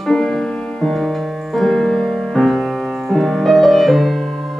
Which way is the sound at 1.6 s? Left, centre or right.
Centre.